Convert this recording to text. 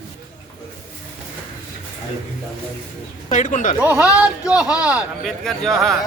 సైడ్కు ఉండాలి. జోహార్ జోహార్. అంబేద్కర్ జోహార్.